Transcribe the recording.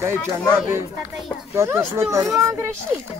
Aici nave, toată flota. Eu am greșit.